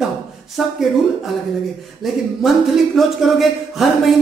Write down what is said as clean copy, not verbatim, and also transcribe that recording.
तब। सबके रूल अलग अलग है, लेकिन मंथली क्लोज करोगे हर महीने।